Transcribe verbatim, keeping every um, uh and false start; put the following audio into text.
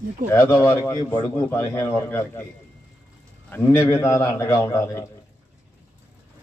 పేదవారికి, బడుగు బలహీన వర్గాలకి అన్ని విధాలా అండగా ఉండాలి.